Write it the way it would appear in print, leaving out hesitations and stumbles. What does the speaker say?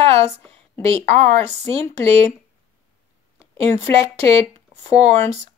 They are simply inflected forms